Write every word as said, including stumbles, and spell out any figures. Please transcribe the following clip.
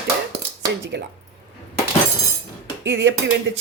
செஞ்சுக்கலாம். இது எப்படி வெந்துச்சு?